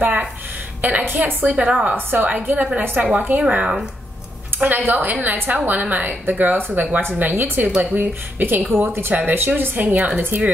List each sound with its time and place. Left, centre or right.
0.0 s a sound: right
0.8 s speech: right
1.7 s a woman's voice: right
2.0 s a woman's voice: right
9.1 s a woman's voice: right